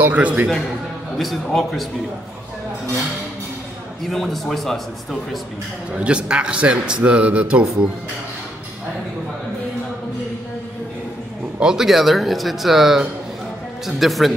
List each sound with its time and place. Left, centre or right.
0.0 s a man's voice: right
1.1 s speech: centre
4.0 s speech: centre
5.9 s a man's voice: centre
11.6 s speech: centre